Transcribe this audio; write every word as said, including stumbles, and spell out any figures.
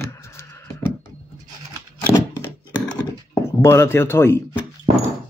Bara till att ta i.